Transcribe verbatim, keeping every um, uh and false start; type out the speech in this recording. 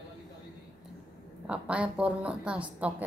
Papanya porno tas.